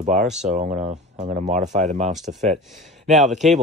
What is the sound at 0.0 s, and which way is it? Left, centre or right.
Speech, right.